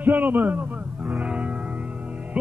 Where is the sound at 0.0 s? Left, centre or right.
Right.